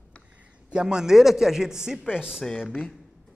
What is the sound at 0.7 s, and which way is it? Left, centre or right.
Speech, centre.